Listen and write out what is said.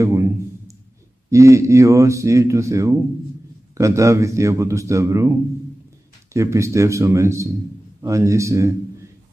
Λέγουν, ή Υιός ή του Θεού, κατάβηθη από του σταυρού και πιστεύσωμεν σοι, αν είσαι.